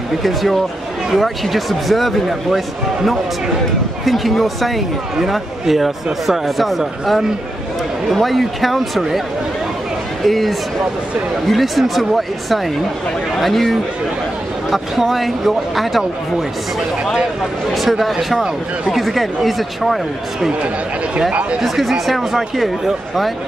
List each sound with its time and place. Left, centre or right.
0.2 s speech: centre
4.0 s speech: centre
10.2 s speech: centre
17.7 s speech: centre
21.3 s speech: right
21.5 s speech: centre